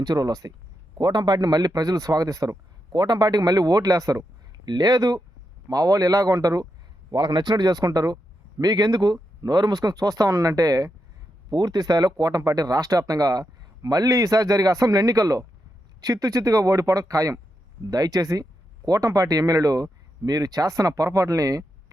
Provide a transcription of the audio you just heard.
మంచి రోజులు వస్తాయి. కూటమి పార్టీని మళ్ళీ ప్రజలు స్వాగతిస్తారు, కూటమి పార్టీకి మళ్ళీ ఓట్లు వేస్తారు. లేదు మా వాళ్ళు ఎలాగ ఉంటారు, వాళ్ళకి నచ్చినట్టు చేసుకుంటారు, మీకెందుకు నోరు మూసుకొని చూస్తా ఉన్నానంటే పూర్తి స్థాయిలో కూటమి పార్టీ రాష్ట్ర వ్యాప్తంగా మళ్ళీ ఈసారి జరిగే అసెంబ్లీ ఎన్నికల్లో చిత్తు చిత్తుగా ఓడిపోవడం ఖాయం. దయచేసి కూటమి పార్టీ ఎమ్మెల్యేలు మీరు చేస్తున్న పొరపాట్లని.